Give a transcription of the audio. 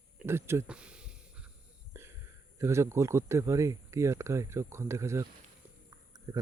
দেখা যাক গোল করতে পারে কি আটকায় রক্ষণ, দেখা যাক।